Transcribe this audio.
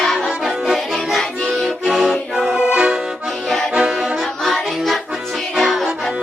Катерина дівки льон. Ярина, Марина кучерява.